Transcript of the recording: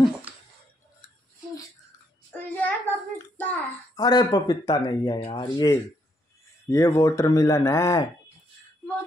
अरे पपीता नहीं है यार, ये वाटरमेलन है।